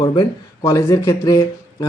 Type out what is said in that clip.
করবেন। কলেজের ক্ষেত্রে।